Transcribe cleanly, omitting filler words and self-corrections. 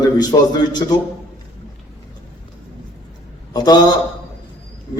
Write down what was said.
विश्वास देऊ इच्छितो. आता.